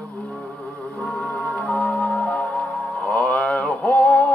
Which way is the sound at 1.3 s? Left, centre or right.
Left.